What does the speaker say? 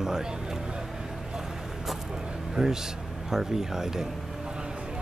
I? Where's Harvey hiding?